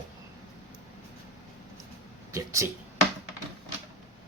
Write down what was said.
74.